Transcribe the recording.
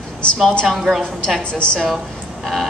Small town girl from Texas, so.